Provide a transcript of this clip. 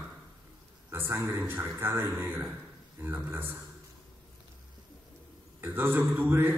La sangre encharcada y negra en la plaza. El 2 de octubre.